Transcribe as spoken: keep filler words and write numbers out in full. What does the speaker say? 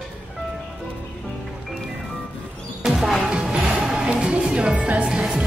And this is your first.